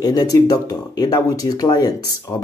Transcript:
A native doctor, either with his clients or